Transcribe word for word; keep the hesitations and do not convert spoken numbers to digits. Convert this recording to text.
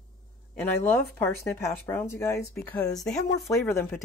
And I love parsnip hash browns, you guys, because they have more flavor than potatoes.